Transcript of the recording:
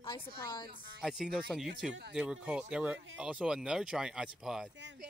Isopods. I seen those on YouTube. They were called. There were also another giant isopod.